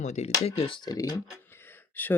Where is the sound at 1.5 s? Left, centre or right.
Left.